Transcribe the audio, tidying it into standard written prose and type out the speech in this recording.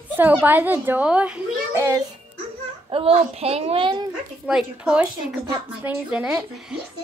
So by the door is a little penguin, like push, you can put things in it.